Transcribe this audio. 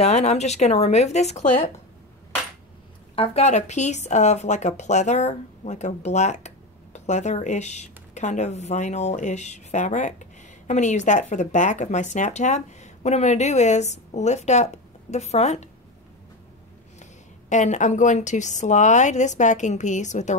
Done. I'm just going to remove this clip. I've got a piece of like a pleather, like a black pleather-ish kind of vinyl-ish fabric. I'm going to use that for the back of my SnapTab. What I'm going to do is lift up the front, and I'm going to slide this backing piece with the